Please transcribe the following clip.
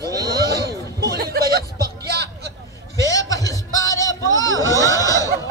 Uling mayaspak ya. Pepahispa ne pu.